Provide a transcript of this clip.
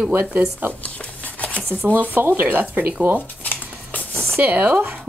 What this, oh, this is a little folder. That's pretty cool. So